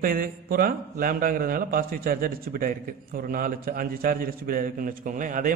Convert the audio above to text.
இப்போ இது பூரா லேம்டாங்கிறதுனால பாசிட்டிவ் சார்ஜாக டிஸ்ட்ரிபியூட் ஆயிருக்கு. ஒரு 4 5 சார்ஜ் டிஸ்ட்ரிபியூட் ஆயிருக்குன்னு வச்சுக்கோங்களேன். அதே.